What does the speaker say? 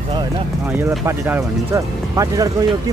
होइन, यसलाई पाटेटार भनिन्छ। पाटेटारको यो के?